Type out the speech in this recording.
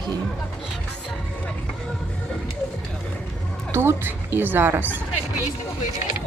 Тут і зараз.